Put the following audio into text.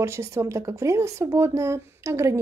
Творчеством, так как время свободное ограничено.